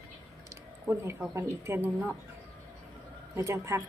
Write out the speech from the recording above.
คนให้เข้ากันอีกเทื่อนึงเนาะ แล้วจั่งพัก